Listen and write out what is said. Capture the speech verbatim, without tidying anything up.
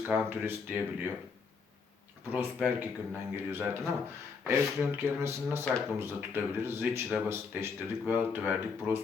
Countries diyebiliyor. Prosper kökünden geliyor zaten ama affluent kelimesini nasıl aklımızda tutabiliriz? Rich ile basitleştirdik, wealth verdik, prosper.